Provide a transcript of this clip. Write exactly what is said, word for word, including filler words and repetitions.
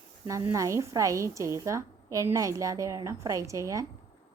നന്നായി ഫ്രൈ ചെയ്യുക. എണ്ണ ഇല്ലാതെ വേണം ഫ്രൈ ചെയ്യാൻ.